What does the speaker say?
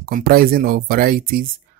Comprising of varieties.